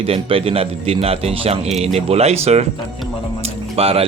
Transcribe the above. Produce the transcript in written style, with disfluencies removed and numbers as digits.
Then pwede na din natin siyang i-nebulizer para